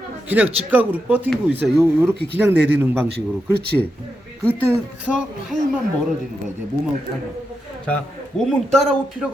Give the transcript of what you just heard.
그냥 직각으로 버티고 있어요. 요렇게 그냥 내리는 방식으로. 그렇지. 그때서 팔만 멀어지는 거야. 이제 몸하고 팔만. 자, 몸은 따라올 필요가.